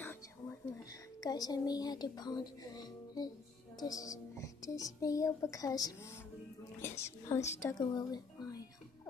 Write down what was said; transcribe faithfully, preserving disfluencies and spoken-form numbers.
Guys, I may have to pause this this video because yes, I'm stuck a little bit fine.